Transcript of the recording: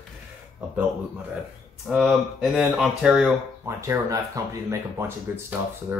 A belt loop, my bad. And then Ontario Knife Company, to make a bunch of good stuff. So they're